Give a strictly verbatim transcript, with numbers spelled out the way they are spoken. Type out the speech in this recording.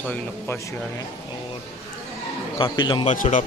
सारी नक्काशियाँ हैं और काफ़ी लंबा चौड़ा।